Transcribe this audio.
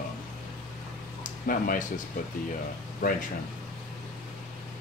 Not mysis, but the brine shrimp.